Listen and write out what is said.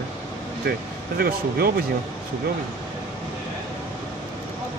对，那这个鼠标不行，鼠标不行。